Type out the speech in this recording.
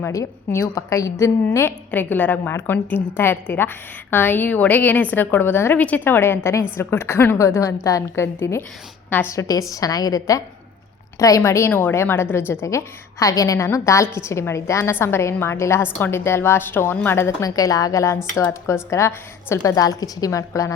ಮಾಡಿ. ನೀವು ಪಕ್ಕ ಇದನ್ನೇ ರೆಗ್ಯುಲರಾಗಿ ಮಾಡ್ಕೊಂಡು ತಿಂತಾ ಇರ್ತೀರ. ಈ ವಡೆಗೆ ಏನು ಹೆಸರು ಕೊಡ್ಬೋದು ಅಂದರೆ ವಿಚಿತ್ರ ವಡೆ ಅಂತಲೇ ಹೆಸರು ಕೊಟ್ಕೊಳ್ಬೋದು ಅಂತ ಅನ್ಕೊತೀನಿ. ಅಷ್ಟು ಟೇಸ್ಟ್ ಚೆನ್ನಾಗಿರುತ್ತೆ, ಟ್ರೈ ಮಾಡಿ. ಏನು ವಡೆ ಮಾಡೋದ್ರ ಜೊತೆಗೆ ಹಾಗೆಯೇ ನಾನು ದಾಲ್ ಕಿಚಡಿ ಮಾಡಿದ್ದೆ. ಅನ್ನ ಸಾಂಬಾರು ಏನು ಮಾಡಲಿಲ್ಲ, ಹಸ್ಕೊಂಡಿದ್ದೆ ಅಲ್ವಾ, ಅಷ್ಟು ಆನ್ ಮಾಡೋದಕ್ಕೆ ನನ್ನ ಕೈಲಿ ಆಗಲ್ಲ ಅನಿಸ್ತು. ಅದಕ್ಕೋಸ್ಕರ ಸ್ವಲ್ಪ ದಾಲ್ ಕಿಚಡಿ ಮಾಡ್ಕೊಳ್ಳೋಣ.